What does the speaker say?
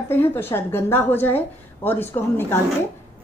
हैं तो शायद गंदा हो जाए और इसको हम निकाल के।